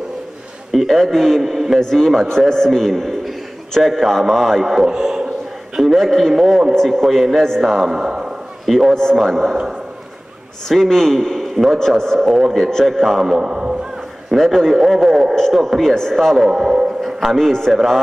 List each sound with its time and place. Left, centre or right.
0.7 s a man's voice: centre
4.8 s a sound: centre
5.8 s a man's voice: centre
8.0 s a sound: centre
8.6 s speech: centre
9.1 s a man's voice: centre
10.7 s a man's voice: centre
13.4 s a sound: right
14.3 s a man's voice: centre
15.3 s a man's voice: centre
16.4 s speech: centre